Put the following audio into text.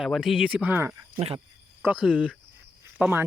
วันที่ 25 นะครับ ก็คือ ประมาณ